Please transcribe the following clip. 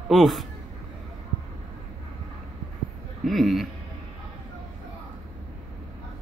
Oof.